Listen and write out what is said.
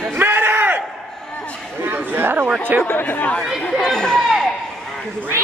Medic! That'll work too.